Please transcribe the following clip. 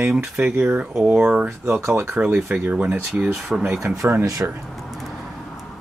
Figure, or they'll call it curly figure when it's used for making furniture.